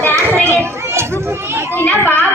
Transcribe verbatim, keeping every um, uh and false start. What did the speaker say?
ಬ್ಯಾಸ್ರಾಗೈತಿ. ಇನ್ನ ಬಾ.